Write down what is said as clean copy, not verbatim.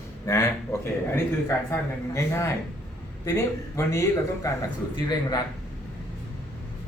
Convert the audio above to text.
นะโอเค อันนี้คือการสร้างเงินง่าย ๆ ทีนี้วันนี้เราต้องการหลักสูตรที่เร่งรัด